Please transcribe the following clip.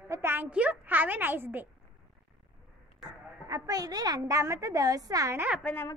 അപ്പോൾ thank you, have a nice day. അപ്പോൾ ഇത് രണ്ടാമത്തെ ദിവസമാണ്. അപ്പോൾ നമുക്ക്